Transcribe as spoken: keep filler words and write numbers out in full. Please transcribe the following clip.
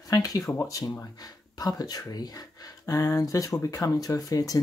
Thank you for watching my puppetry, and this will be coming to a theatre.